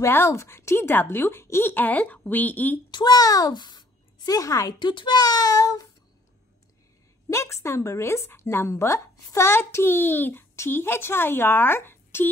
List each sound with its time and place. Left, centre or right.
0.0 s a woman's voice: left
3.1 s child singing: left
4.3 s a woman's voice: left
5.3 s child singing: left
7.2 s a woman's voice: left